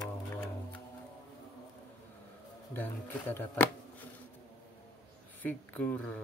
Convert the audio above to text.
Wow. Dan kita dapat figur.